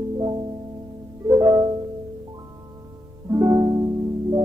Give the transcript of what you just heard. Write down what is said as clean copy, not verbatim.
(no speech)